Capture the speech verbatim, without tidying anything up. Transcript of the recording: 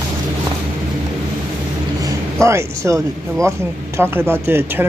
Alright, so they're walking, talking about the tournament.